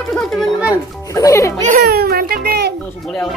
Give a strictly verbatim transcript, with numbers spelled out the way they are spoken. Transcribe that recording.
Teman-teman. Kita kasih yang banyak. Mantap deh. Tuh, boleh.